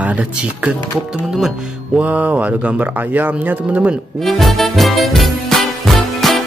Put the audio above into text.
Ada chicken pop teman-teman. Wow, ada gambar ayamnya teman-teman.